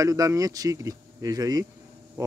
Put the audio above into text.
Da minha tigre, veja aí.